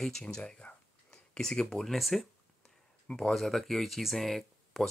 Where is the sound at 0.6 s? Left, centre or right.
Left.